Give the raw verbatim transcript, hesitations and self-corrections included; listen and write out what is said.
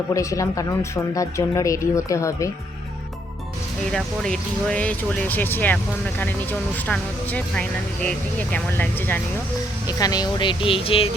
পড়েছিলাম, কারণ সন্ধ্যার জন্য রেডি হতে হবে। এই দেখো, রেডি হয়ে চলে এসেছি। এখন এখানে নিচে অনুষ্ঠান হচ্ছে। ফাইনালি রেডি, কেমন লাগছে জানিও। এখানে ও রেডি, এই যে।